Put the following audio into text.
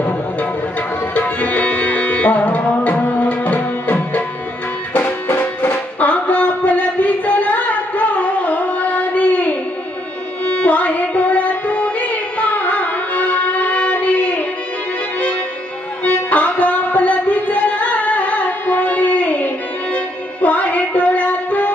आगा आपलं दिसला कोणी, वाहे डोळ्यातून पाणी. आगा आपलं दिसला कोणी, वाहे डोळ्यातून.